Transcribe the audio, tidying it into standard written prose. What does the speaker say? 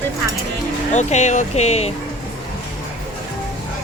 โอเค โอเค.